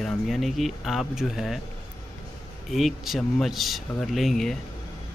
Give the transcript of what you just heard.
यानी कि आप जो है एक चम्मच अगर लेंगे।